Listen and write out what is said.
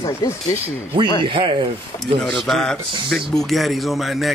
Like this issue. We have, you know the vibes. Big Bugatti's on my neck.